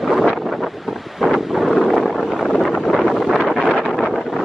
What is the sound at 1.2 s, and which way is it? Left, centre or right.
Wind noise, centre.